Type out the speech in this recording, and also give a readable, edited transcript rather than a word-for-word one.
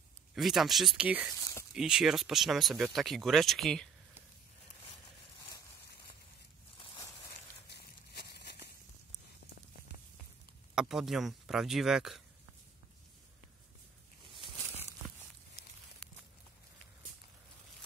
Witam wszystkich i dzisiaj rozpoczynamy sobie od takiej góreczki. A pod nią prawdziwek.